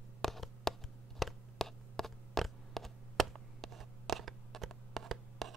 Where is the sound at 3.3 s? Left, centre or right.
Right.